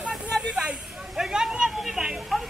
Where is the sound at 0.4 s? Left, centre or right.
Centre.